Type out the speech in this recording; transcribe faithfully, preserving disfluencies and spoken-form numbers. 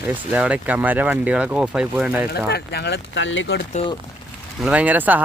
അവിടെ ഇക്കന്മാരെ വണ്ടികളൊക്കെ ഓഫായി പോയിണ്ടായിട്ടോ. ഞങ്ങള് തള്ളിക്കൊടുത്തു. നിങ്ങൾ ഭയങ്കര സഹാ.